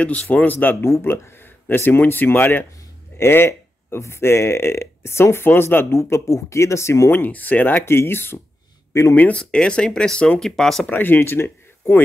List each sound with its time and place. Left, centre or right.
0.0 s speech: left
0.8 s speech: left
3.2 s speech: left
7.1 s speech: left
9.1 s speech: left
9.4 s speech: centre
10.4 s speech: centre
10.9 s speech: left